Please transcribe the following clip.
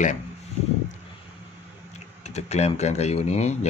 Clamp. Kita clampkan kayu ni.